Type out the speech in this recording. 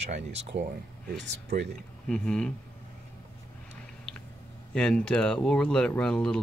Chinese coin. It's pretty. Mm-hmm. And we'll let it run a little.